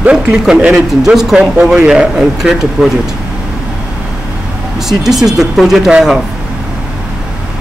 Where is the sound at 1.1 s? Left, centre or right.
Centre.